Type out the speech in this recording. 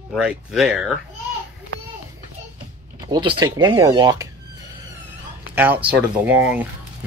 Right there. We'll just take one more walk out sort of the long